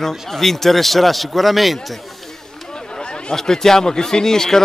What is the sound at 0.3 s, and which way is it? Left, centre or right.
A man's voice, centre.